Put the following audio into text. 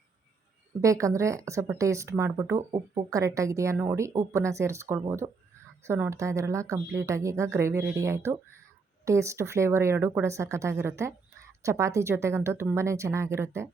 ಬೇಕಂದರೆ ಸ್ವಲ್ಪ ಟೇಸ್ಟ್ ಮಾಡಿಬಿಟ್ಟು ಉಪ್ಪು ಕರೆಕ್ಟಾಗಿದೆಯಾ ನೋಡಿ ಉಪ್ಪನ್ನ ಸೇರಿಸ್ಕೊಳ್ಬೋದು. ಸೊ ನೋಡ್ತಾ ಇದ್ದೀರಲ್ಲ, ಕಂಪ್ಲೀಟಾಗಿ ಈಗ ಗ್ರೇವಿ ರೆಡಿ ಆಯಿತು. ಟೇಸ್ಟ್, ಫ್ಲೇವರ್ ಎರಡೂ ಕೂಡ ಸಖತ್ತಾಗಿರುತ್ತೆ. ಚಪಾತಿ ಜೊತೆಗಂತೂ ತುಂಬಾ ಚೆನ್ನಾಗಿರುತ್ತೆ.